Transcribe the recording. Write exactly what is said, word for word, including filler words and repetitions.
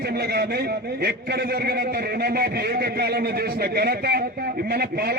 కానీ ఎక్కడ జరిగినంత రుణమాఫీ ఏకకాలంలో చేసిన ఘనత మన పాల.